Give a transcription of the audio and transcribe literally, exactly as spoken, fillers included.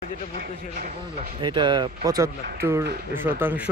এটা পঁচাত্তর শতাংশ।